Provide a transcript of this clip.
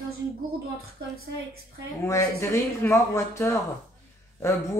Dans une gourde ou un truc comme ça exprès. Ouais, drink more water.